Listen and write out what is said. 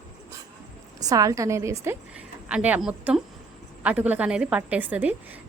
Salt అనేది వేస్తే అంటే మొత్తం అటుకులకు అనేది పట్టేస్తుంది.